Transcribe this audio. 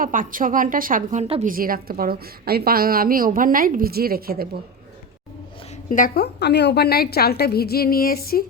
5-6 ঘন্টা 7 ঘন্টা ভিজিয়ে রাখতে পারো। আমি ওভারনাইট ভিজিয়ে রেখে দেবো। দেখো, আমি ওভারনাইট চালটা ভিজিয়ে নিয়ে এসেছি।